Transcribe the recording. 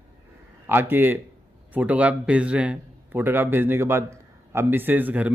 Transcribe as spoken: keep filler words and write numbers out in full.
आके फोटोग्राफ भेज रहे हैं। फोटोग्राफ भेजने के बाद अब मिसेज घर।